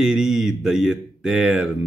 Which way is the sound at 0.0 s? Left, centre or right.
Centre.